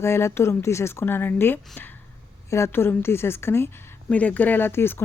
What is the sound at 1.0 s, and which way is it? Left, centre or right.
Speech, left.